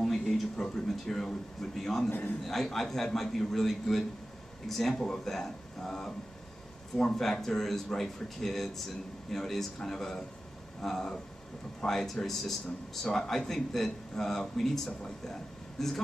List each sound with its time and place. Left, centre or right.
0.0 s speech: centre
2.0 s a man's voice: left
2.4 s speech: centre